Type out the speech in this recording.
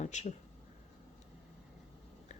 Бачив.